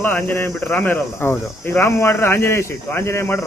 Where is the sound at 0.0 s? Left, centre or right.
Left.